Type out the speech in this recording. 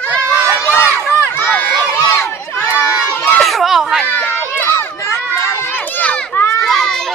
Oh, hi.